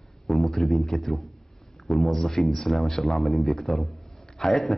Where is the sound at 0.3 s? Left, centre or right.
Centre.